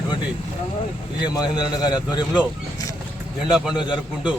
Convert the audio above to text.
అటువంటి పిఏ మహేంద్రన్న గారి ఆధ్వర్యంలో జెండా పండుగ జరుపుకుంటూ.